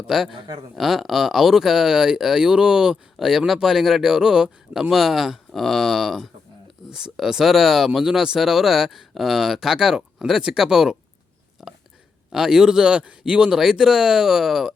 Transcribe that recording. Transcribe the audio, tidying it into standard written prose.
ಅವರು ಇವರು ಯಮನಪ್ಪ ಲಿಂಗರೆಡ್ಡಿ ಅವರು ನಮ್ಮ ಸರ್ ಮಂಜುನಾಥ್ ಸರ್ ಅವರ ಕಾಕಾರು, ಅಂದರೆ ಚಿಕ್ಕಪ್ಪ ಅವರು. ಇವ್ರದ್ದು ಈ ಒಂದು ರೈತರ.